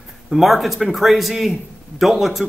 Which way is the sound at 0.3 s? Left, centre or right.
Centre.